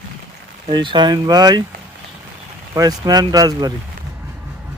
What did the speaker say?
এই শাহিন ভাই, ওয়েস্টম্যান রাজবাড়ি।